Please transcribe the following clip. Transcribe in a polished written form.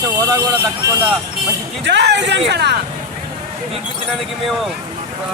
హోదా కూడా దక్కకుండా మంచి తీర్పిచ్చినందుకు మేము.